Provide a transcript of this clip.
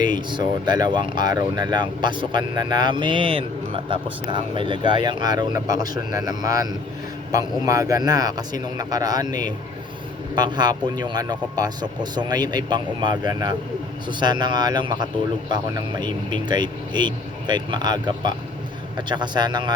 So, 2 araw na lang. Pasukan na namin. Matapos na ang may lagayang araw na bakasyon na naman. Pang umaga na kasi nung nakaraan eh, panghapon yung ano ko, pasok ko. So ngayon ay pang umaga na. So sana nga lang makatulog pa ako ng maimbing kahit 8, kahit maaga pa. At saka sana nga.